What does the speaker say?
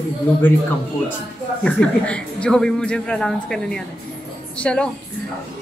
Blueberry कंपोची। जो भी मुझे प्रोनाउंस करना नहीं आता। चलो।